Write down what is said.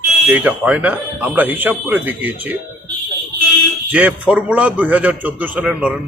যে এটা হয় না। আমরা হিসাব করে দেখিয়েছি যে ফর্মুলা 2014 সালের নরেন্দ্র।